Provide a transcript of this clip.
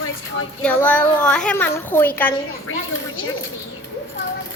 เดี๋ยวเรารอให้มันคุยกัน Afraid he'll reject me.